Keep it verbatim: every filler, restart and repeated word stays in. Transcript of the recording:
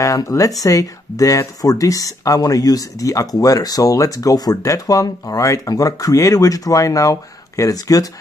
And let's say that for this, I wanna use the AccuWeather. So let's go for that one. All right, I'm gonna create a widget right now. Okay, that's good.